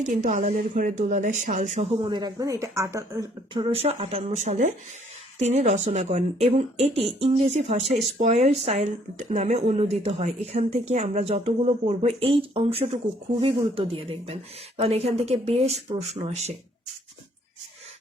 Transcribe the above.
কিন্তু আলালের ঘরে দুলালের সাল সহ মনে রাখবেন, এটা 1858 সালে তিনি রচনা করেন এবং এটি ইংরেজি ভাষায় স্পয়েলড চাইল্ড নামে অনুদিত হয়। এখান থেকে আমরা যতগুলো পড়বো এই অংশটুকু খুবই গুরুত্ব দিয়ে দেখবেন, কারণ এখান থেকে বেশ প্রশ্ন আসে।